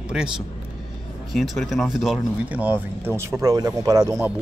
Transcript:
Preço 549 dólares 99. Então, se for para olhar comparado a uma